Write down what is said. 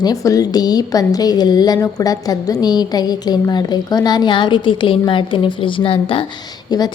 Full deep ಅಂದರೆ ಇದೆಲ್ಲನೂ ಕೂಡ ತೆಗೆದು ನೀಟಾಗಿ ಕ್ಲೀನ್ ಮಾಡಬೇಕು. ನಾನು ಯಾವ ರೀತಿ ಕ್ಲೀನ್ ಮಾಡ್ತೀನಿ ಫ್ರಿಜ್ನ ಅಂತ ಇವತ್ತು.